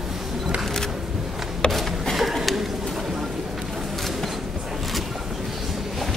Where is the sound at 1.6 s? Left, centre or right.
Left.